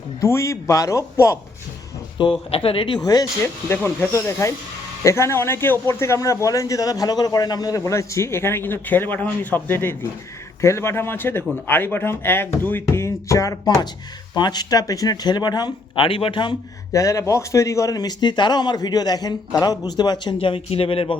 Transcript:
212 pop. তো একটা ready হয়েছে, দেখুন ভেতর দেখাই। এখানে অনেকে ওপর থেকে আপনারা বলেন যে দাদা ভালো করে করেন, আপনাদের বলাচ্ছি। এখানে কিন্তু ঠেল বাটাম আমি সব দিতেই দিই। ঠেল বাটাম আছে দেখুন, আড়ি বাটাম 1 2 3 4 5, পাঁচটা পেছনে ঠেল বাটাম, আড়ি বাটাম। যারা যারা বক্স তৈরি করেন মিস্ত্রি, তারাও আমার ভিডিও দেখেন, তারাও বুঝতে পারছেন যে আমি কী লেভেলের বক্স।